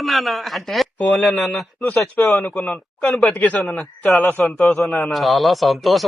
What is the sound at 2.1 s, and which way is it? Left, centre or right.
Speech, left.